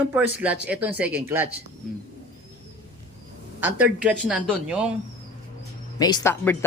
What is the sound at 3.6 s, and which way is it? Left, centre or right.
Speech, centre.